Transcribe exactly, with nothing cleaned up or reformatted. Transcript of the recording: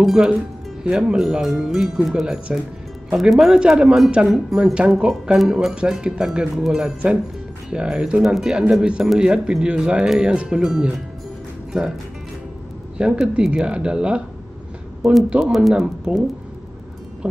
Google ya, melalui Google AdSense. Bagaimana cara mencangkokkan website kita ke Google AdSense? Ya, itu nanti Anda bisa melihat video saya yang sebelumnya. Nah, yang ketiga adalah untuk menampung.